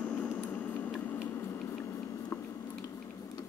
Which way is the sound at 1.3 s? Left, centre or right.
Left.